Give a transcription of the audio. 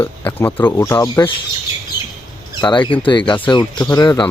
একমাত্র ওঠা অভ্যেস তারাই কিন্তু এই গাছে উঠতে পারে।